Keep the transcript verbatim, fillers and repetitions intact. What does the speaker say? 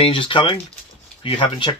Change is coming. If you haven't checked